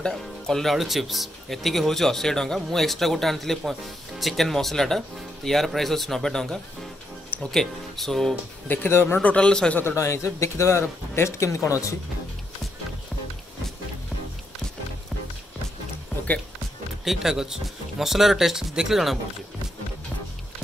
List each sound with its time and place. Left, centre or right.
0.0 s speech: centre
8.6 s speech: left
9.2 s a man's voice: centre
9.8 s a man's voice: left
17.0 s speech: centre